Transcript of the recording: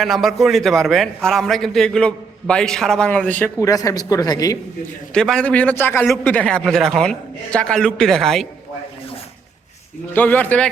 Number করে নিতে পারবেন। আর আমরা কিন্তু এগুলো বাইক সারা বাংলাদেশে কুরিয়ার সার্ভিস করে থাকি। তো এর পাশে পিছনে চাকার লুকটি দেখায় আপনাদের, এখন চাকার লুকটি দেখাই। তো ভিউয়ার্স, এবার।